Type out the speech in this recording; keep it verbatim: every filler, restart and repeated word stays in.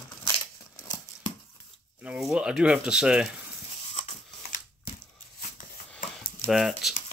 Now, I will, I do have to say that